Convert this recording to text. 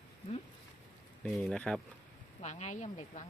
นี่นะครับ วางไงย่ำเด็กวาง